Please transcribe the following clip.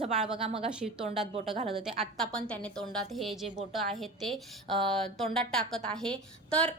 बाळ बघा, मगाशी तोंडात बोटं घालत होते, आत्ता पण त्याने तोंडात हे जे बोटं आहेत ते तोंडात टाकत आहे. तर.